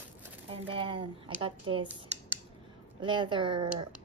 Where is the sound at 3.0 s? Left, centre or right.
Centre.